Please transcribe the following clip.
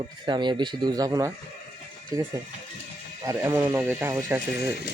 করতেছে, আমি আর বেশি দূর যাবো না, ঠিক আছে। আর এমনও না যে টাকা পয়সা আছে যে।